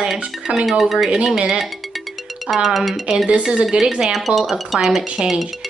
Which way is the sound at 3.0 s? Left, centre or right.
Centre.